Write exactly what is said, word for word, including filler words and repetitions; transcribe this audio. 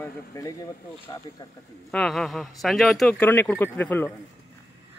ಬೆಳಿಗ್ಗೆ ಹೊತ್ತು ಕಾಫಿ ಕರ್ಕತೀವಿ. ಹಾಂ ಹಾಂ ಹಾಂ ಸಂಜೆ ಹೊತ್ತು ಕಿರುಣಿ ಕುಡ್ಕೋತಿದೆ ಫುಲ್ಲು.